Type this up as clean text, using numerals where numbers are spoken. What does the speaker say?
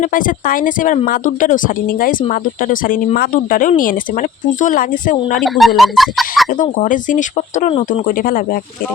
পাইছে তাই নেছে। এবার মাদুরটারও ছাড়িনি গাইস, মাদুরটারও ছাড়িনি, মাদুরটারেও নিয়ে এনেছে। মানে পুজো লাগিছে, উনারই পুজো লাগিছে, একদম ঘরের জিনিসপত্র নতুন করে ফেলাবে একেবারে।